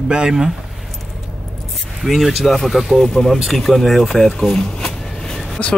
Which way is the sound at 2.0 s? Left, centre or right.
Centre.